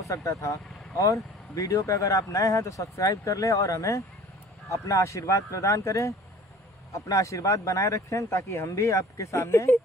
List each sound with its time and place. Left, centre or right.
0.0 s speech: left